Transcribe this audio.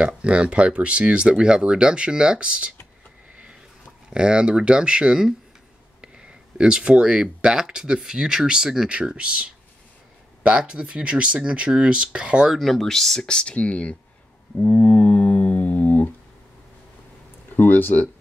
Yeah, and Piper sees that we have a redemption next. And the redemption is for a Back to the Future Signatures. Back to the Future Signatures, card number 16. Ooh. Who is it?